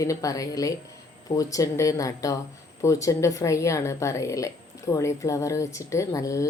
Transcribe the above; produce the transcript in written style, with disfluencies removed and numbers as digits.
ഇതിന് പറയൽ പൂച്ചെണ്ട് എന്നാട്ടോ. പൂച്ചെണ്ട് ഫ്രൈ ആണ് പറയൽ. കോളിഫ്ലവർ വെച്ചിട്ട് നല്ല.